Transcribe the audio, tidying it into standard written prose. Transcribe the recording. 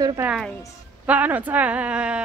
Surprise! Vánoce!